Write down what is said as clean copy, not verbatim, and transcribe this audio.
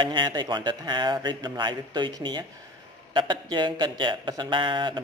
បញ្ហាទេគ្រាន់តែថារីកតម្លៃវាផ្ទុយគ្នាតែពិតយើងគិតចេះបើសិនបើ។